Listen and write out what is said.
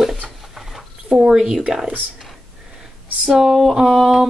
It for you guys. So,